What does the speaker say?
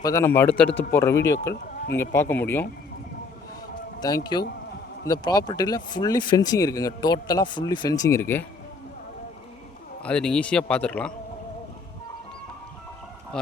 அப்போ தான் நம்ம அடுத்தடுத்து போடுற வீடியோக்கள் நீங்கள் பார்க்க முடியும். Thank you. இந்த ப்ராப்பர்ட்டியில் ஃபுல்லி ஃபென்சிங் இருக்குங்க. டோட்டலாக ஃபுல்லி ஃபென்சிங் இருக்குது. அதை நீங்கள் ஈஸியாக பார்த்துருக்கலாம்.